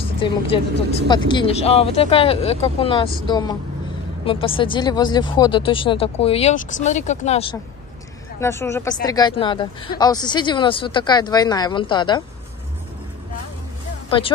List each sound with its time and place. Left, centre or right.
0.0 s a woman's voice: centre
8.4 s speech: centre
14.1 s speech: centre